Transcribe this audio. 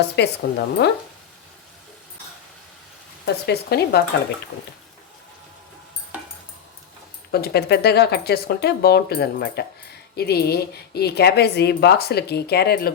పసుపు వేసుకుందాము. పసుపు వేసుకొని బాగా కలబెట్టుకుంటాం. కొంచెం పెద్ద పెద్దగా కట్ చేసుకుంటే బాగుంటుంది అనమాట. ఇది ఈ క్యాబేజీ బాక్సులకి, క్యారియర్లు.